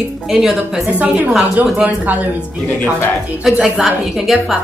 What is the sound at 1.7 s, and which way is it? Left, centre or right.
Speech, right.